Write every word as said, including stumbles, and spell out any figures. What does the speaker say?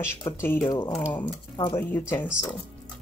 Mashed potato um other utensil.